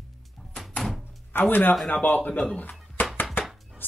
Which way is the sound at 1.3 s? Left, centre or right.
Left.